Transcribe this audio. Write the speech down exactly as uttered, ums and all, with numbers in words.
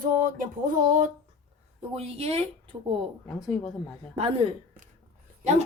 버섯, 그냥 버섯. 그리고 이게 저거 양송이 버섯 맞아. 마늘. 양.